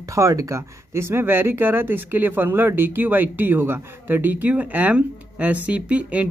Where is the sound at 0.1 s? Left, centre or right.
Right.